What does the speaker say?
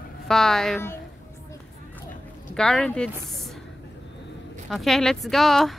5. Guaranteed. Okay, let's go.